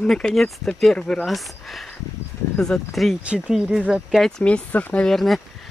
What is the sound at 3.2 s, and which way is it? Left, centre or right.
Speech, centre.